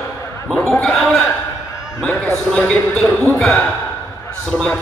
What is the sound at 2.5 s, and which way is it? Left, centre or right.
Speech, centre.